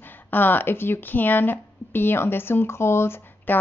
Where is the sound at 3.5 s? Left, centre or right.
Left.